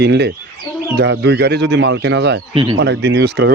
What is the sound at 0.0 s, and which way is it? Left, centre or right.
Speech, right.